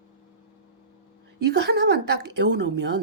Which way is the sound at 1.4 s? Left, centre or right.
Right.